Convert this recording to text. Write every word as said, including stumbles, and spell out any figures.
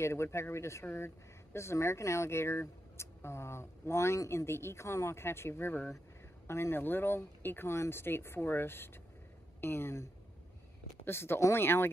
Woodpecker we just heard. This is American alligator uh, lying in the Econlockhatchee River. I'm in the Little Econ State Forest, and this is the only alligator.